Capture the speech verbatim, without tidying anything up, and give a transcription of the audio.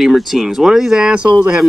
Teams. One of these assholes I have